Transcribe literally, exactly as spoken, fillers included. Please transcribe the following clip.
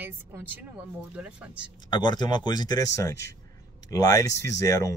Mas continua Morro do Elefante. Agora tem uma coisa interessante. Lá eles fizeram.